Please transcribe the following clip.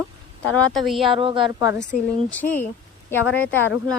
తర్వాత విఆర్ఓ గారు పరిశీలించి ఎవరైతే అర్హులు.